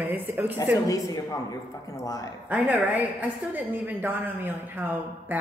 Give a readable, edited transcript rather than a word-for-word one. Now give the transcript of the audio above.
That's the least of your problem. You're fucking alive. I know, right? I still didn't even dawn on me like how bad.